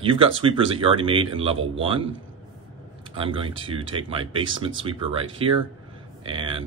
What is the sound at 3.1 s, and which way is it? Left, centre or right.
Speech, centre.